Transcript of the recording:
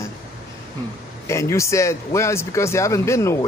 And you said, well, it's because they haven't been nowhere.